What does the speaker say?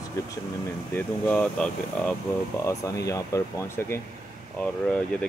Description में मैं दे दूँगा ताकि आप बआसानी यहाँ पर पहुँच सकें। और ये।